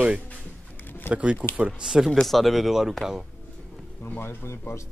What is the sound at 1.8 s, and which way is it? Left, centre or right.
Speech, centre.